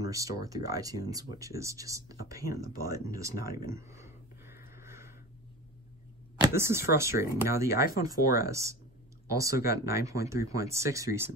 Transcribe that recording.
Restore through iTunes, which is just a pain in the butt and just not even. This is frustrating. Now, the iPhone 4S also got 9.3.6 recently.